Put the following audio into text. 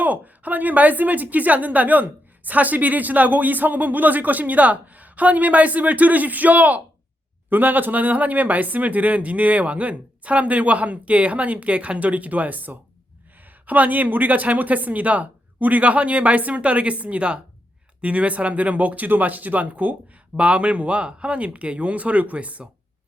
하나님의 말씀을 지키지 않는다면 40일이 지나고 이 성읍은 무너질 것입니다. 하나님의 말씀을 들으십시오. 요나가 전하는 하나님의 말씀을 들은 니느웨 왕은 사람들과 함께 하나님께 간절히 기도하였어. 하나님, 우리가 잘못했습니다. 우리가 하나님의 말씀을 따르겠습니다. 니느웨 사람들은 먹지도 마시지도 않고 마음을 모아 하나님께 용서를 구했어.